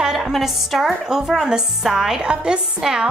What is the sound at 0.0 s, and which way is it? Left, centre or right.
A woman's voice, centre.